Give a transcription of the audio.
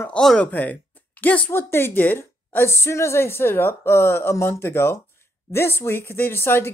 AutoPay. Guess what they did? As soon as I set it up a month ago, this week they decided to